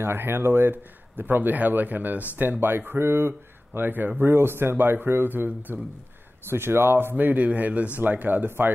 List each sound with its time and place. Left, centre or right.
0.0 s speech: right
6.5 s speech: right